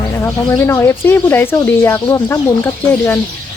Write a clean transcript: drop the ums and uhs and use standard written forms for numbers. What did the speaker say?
นะคะพ่อแม่พี่น้อง FC ผู้ใดโชคดีอยากร่วมทำบุญกับเจ๊เดือน